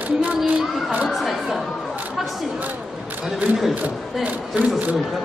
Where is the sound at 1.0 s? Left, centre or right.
Centre.